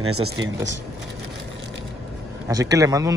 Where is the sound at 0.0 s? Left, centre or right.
Right.